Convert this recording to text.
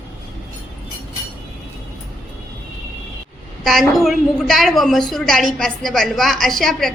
तांदूळ, मूगडाळ व मसूर डाळीपासून बनवा. अशा प्रकारे.